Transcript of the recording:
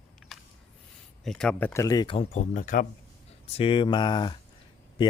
นี่ครับแบตเตอรี่ของผมนะครับ ซื้อมาเปลี่ยน